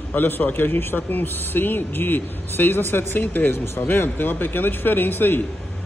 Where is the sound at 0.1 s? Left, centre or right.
Left.